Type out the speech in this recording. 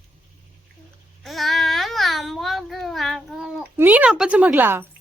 ನಾನು ಅಮ್ಮದು ಮಗಳು. ನೀನ್ ಅಪ್ಪಾಜಿ ಮಗ್ಳಾ?